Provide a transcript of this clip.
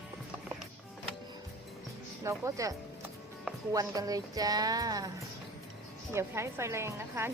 เราก็จะ กวนกันเลยจ้า อย่าใช้ไฟแรงนะคะ